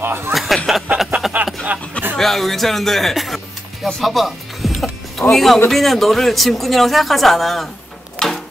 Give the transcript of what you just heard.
야, 이거 괜찮은데. 야, 봐봐. 동익아, 우리는 너를 짐꾼이라고 생각하지 않아.